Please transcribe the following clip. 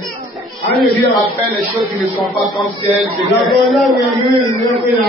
Qui rappelle les choses qui ne sont pas comme si elles étaient.